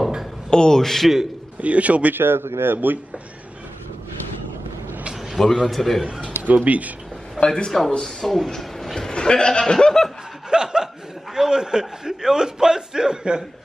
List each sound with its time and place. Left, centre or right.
0.5 s a man's voice: centre
1.6 s speech: right
2.1 s a man's voice: right
5.4 s a man's voice: centre
6.5 s speech: right
7.3 s a man's voice: left
8.0 s speech: centre
8.5 s a sound: centre
9.1 s speech: left
10.5 s chuckle: centre
11.3 s a man's voice: centre